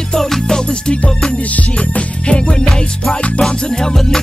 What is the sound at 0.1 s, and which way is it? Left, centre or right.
Music, centre.